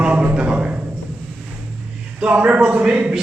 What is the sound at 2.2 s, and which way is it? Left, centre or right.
Speech, right.